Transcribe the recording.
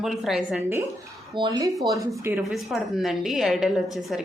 Price అండి. Only 450 rupees పడుతుందండి Idol వచ్చేసరికి.